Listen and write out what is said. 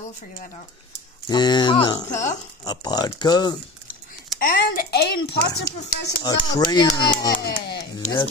We'll figure that out. And a Podka. And a Imposter Professor A trainer. Yay.